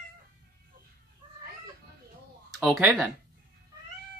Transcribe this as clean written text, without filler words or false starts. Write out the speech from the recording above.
Okay then.